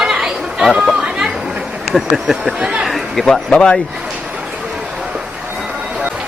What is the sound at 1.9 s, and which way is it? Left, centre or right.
Speech, centre.